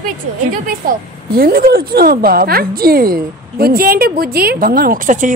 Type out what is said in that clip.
ఏం చూపిస్తావు? ఎందుకు వచ్చినావు బా బుజ్జి? బుజ్జి ఏంటి బుజ్జి? బంగారం ఒకసారి చెయ్యి.